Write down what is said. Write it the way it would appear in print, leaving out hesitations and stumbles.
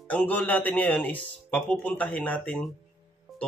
Ang goal natin ngayon is papupuntahin natin.